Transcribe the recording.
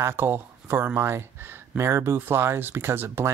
Hackle for my marabou flies because it blends.